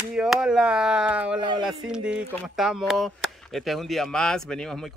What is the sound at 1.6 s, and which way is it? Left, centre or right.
Speech, centre.